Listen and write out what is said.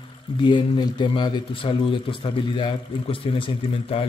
bien el tema de tu salud, de tu estabilidad en cuestiones sentimentales.